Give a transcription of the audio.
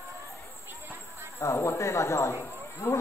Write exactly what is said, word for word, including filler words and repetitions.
Ờ, ua tê là giỏi.